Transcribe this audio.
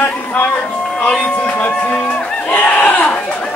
McIntyre audiences I've seen. Yeah!